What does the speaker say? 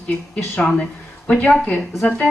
І шани, подяки за те,